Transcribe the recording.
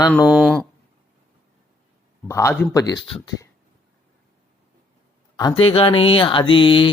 మనను బాధింపజేస్తుంది. అంతేగాని అది.